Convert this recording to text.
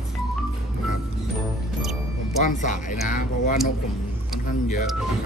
ครับ ผมป้อนสายนะ เพราะว่านกผมค่อนข้างเยอะ